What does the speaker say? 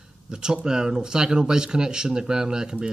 The top layer an orthogonal based connection, the ground layer can be